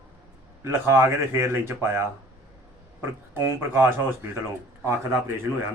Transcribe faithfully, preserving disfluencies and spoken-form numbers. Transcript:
لکھا کے تے فیر لنچ پایا۔ پر اوم پرکاش ہسپتالوں اکھ دا آپریشن ہویا۔